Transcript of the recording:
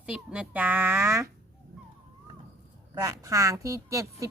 10นะจ๊ะ กระถางที่